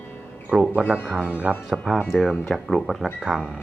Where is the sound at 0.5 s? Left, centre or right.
Centre.